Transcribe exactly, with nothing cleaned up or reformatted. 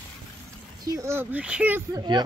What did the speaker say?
Cute little boogers. Yep.